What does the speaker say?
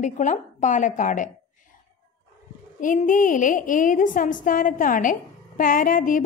പറമ്പിക്കുളം, പാലക്കാട്. ഇന്ത്യയിലെ ഏത് സംസ്ഥാനത്താണ് പാരാദ്വീപ്?